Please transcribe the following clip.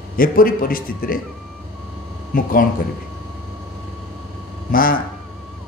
ଏପରି ପରିସ୍ଥିତିରେ ମୁଁ କ'ଣ କରିବି? ମା।